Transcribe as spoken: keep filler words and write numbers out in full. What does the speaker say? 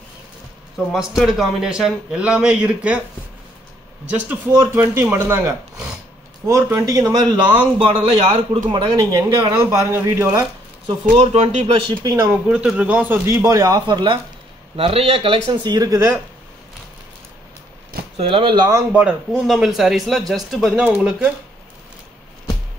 So mustard combination எல்லாமே இருக்குது. Just four twenty மட்டும்தாங்க. ஃபோர் டுவெண்ட்டிக்கு இந்த மாதிரி லாங் பார்டரில் யாரும் கொடுக்க மாட்டாங்க. நீங்கள் எங்கே வேணாலும் பாருங்கள் வீடியோவில். So four twenty plus shipping நம்ம கொடுத்துட்ருக்கோம். ஸோ தீபாவளி ஆஃபரில் நிறைய கலெக்ஷன்ஸ் இருக்குது. ஸோ எல்லாமே லாங் பார்டர் பூந்தமிழ் சாரீஸில் ஜஸ்ட் பார்த்தீங்கன்னா உங்களுக்கு.